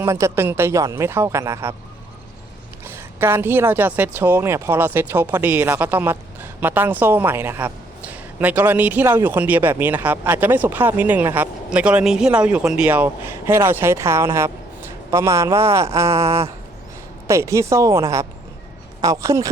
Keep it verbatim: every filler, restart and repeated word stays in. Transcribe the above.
มันจะตึงแต่หย่อนไม่เท่ากันนะครับ การที่เราจะเซ็ตโช้คเนี่ยพอเราเซ็ตโช้คพอดีเราก็ต้องมามาตั้งโซ่ใหม่นะครับ ในกรณีที่เราอยู่คนเดียวแบบนี้นะครับ อาจจะไม่สุภาพนิดนึงนะครับ ในกรณีที่เราอยู่คนเดียวให้เราใช้เท้านะครับ ประมาณว่าอ่า เตะที่โซ่นะครับ เอาขึ้น